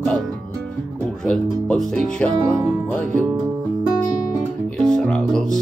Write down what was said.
Уже повстречала мою и сразу.